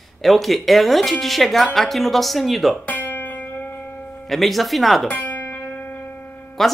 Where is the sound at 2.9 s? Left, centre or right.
Left.